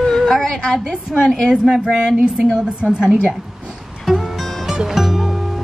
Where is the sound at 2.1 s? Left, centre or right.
Right.